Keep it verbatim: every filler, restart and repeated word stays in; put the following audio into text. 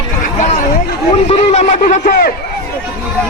উনত্রিশ নম্বর ঢুকেছে।